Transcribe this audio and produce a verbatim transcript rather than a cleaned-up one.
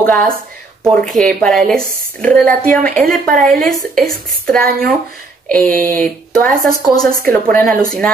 Porque para él es relativamente, él, para él es extraño eh, todas esas cosas que lo ponen a alucinar.